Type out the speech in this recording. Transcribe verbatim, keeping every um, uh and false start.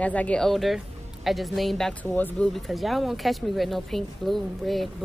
As I get older, I just lean back towards blue because y'all won't catch me with no pink, blue, red, blue.